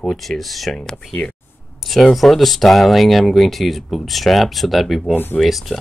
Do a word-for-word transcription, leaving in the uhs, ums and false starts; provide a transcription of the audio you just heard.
which is showing up here. So for the styling, I'm going to use Bootstrap so that we won't waste